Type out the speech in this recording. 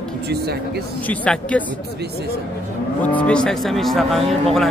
308 308 35 85. 35 85 raqamiga bog'lanib.